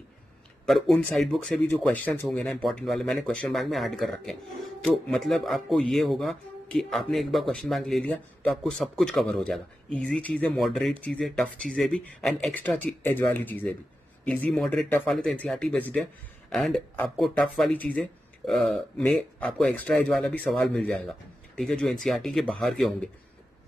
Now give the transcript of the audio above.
पर उन side book से भी जो क्वेश्चंस होंगे ना इंपॉर्टेंट वाले, मैंने क्वेश्चन बैंक में ऐड कर रखे हैं। तो मतलब आपको ये होगा कि आपने एक बार क्वेश्चन बैंक ले लिया तो आपको सब कुछ कवर हो जाएगा, इजी चीजें, मॉडरेट चीजें, टफ चीजें भी and extra as वाली चीजें भी। Easy, moderate, tough वाले तो एनसीईआरटी बेस्ड है, एंड आपको टफ वाली चीजें में आपको एक्स्ट्रा एज वाला भी सवाल मिल जाएगा, ठीक है, जो एनसीईआरटी के बाहर के होंगे।